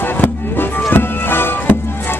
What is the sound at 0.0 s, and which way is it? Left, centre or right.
Music, left.